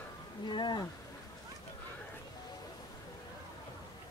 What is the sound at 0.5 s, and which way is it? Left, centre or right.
Speech, left.